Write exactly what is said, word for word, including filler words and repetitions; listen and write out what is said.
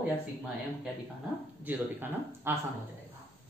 या sigma M क्या दिखाना, जीरो दिखाना आसान हो जाएगा।